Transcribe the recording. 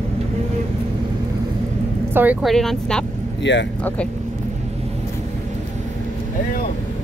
So recorded on Snap? Yeah. Okay. Hey,